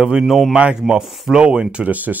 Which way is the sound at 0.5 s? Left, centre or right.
Centre.